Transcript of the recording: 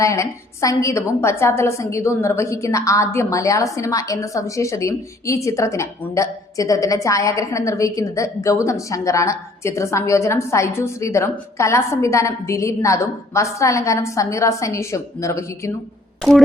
നാരായണൻ സംഗീതവും പശ്ചാത്തല സംഗീതവും നിർവഹിക്കുന്ന ആദ്യ മലയാള സിനിമ എന്ന സവിശേഷതയും ഈ ചിത്രത്തിന് ഉണ്ട്. ചിത്രത്തിന്റെ ഛായാഗ്രഹണം നിർവഹിക്കുന്നത് ഗൗതം ശങ്കറാണ്. ചിത്രസംയോജനം സൈജു ശ്രീധറും കലാസംവിധാനം ദിലീപ് നാഥും വസ്ത്രാലങ്കാരം സമീറ സനീഷും നിർവഹിക്കുന്നു.